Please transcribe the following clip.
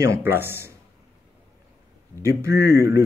En place. Depuis le